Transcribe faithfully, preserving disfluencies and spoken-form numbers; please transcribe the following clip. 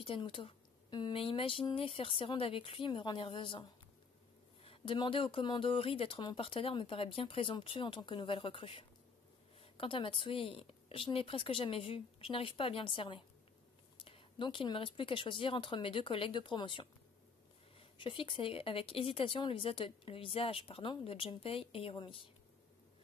Capitaine Muto, mais imaginer faire ses rondes avec lui me rend nerveuse. Demander au commando Hori d'être mon partenaire me paraît bien présomptueux en tant que nouvelle recrue. Quant à Matsui, je ne l'ai presque jamais vu, je n'arrive pas à bien le cerner. Donc il ne me reste plus qu'à choisir entre mes deux collègues de promotion. Je fixe avec hésitation le visage de, le visage pardon, de Junpei et Hiromi.